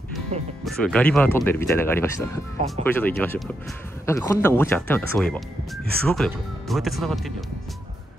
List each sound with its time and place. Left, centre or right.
0.3 s speech: right
0.7 s speech: centre